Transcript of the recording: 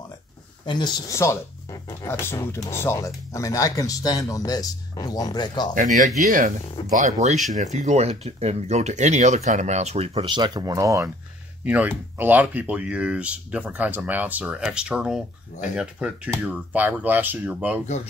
On it. And it's solid, absolutely solid. I mean, I can stand on this, it won't break off. And again, vibration, if you go ahead and go to any other kind of mounts where you put a second one on, you know, a lot of people use different kinds of mounts that are external, and you have to put it to your fiberglass or your boat.